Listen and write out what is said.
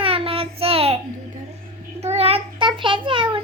নেমেছে। দুধারটা ভেজে।